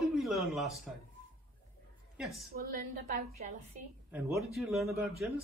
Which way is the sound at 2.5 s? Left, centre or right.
Right.